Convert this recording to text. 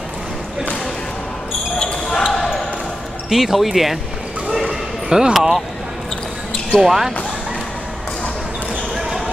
低头一点，很好，做完。